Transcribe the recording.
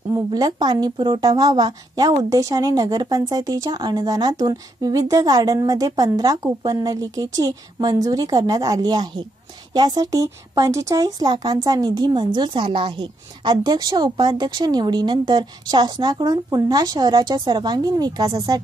मुबलक पाणीपुरवठा व्हावा या उद्देशाने नगरपंचायतीच्या अनुदानातून विविध गार्डनमध्ये 15 कूपनलिकेची मंजुरी करण्यात आली आहे. यासाठी 45 लाखांचा निधी मंजूर झाला आहे. अध्यक्ष उपाध्यक्ष निवडीनंतर शासनाकडून पुन्हा शहराच्या सर्वांगीण विकासासाठी.